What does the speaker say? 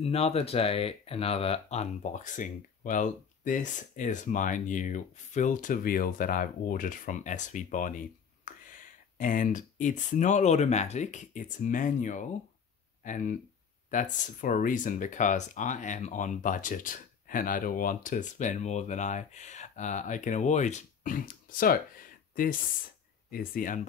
Another day, another unboxing. Well, this is my new filter wheel that I've ordered from SVBONY. And it's not automatic, it's manual. And that's for a reason, because I am on budget and I don't want to spend more than I can avoid. So this is the